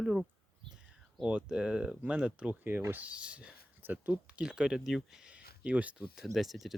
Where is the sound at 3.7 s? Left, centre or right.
Right.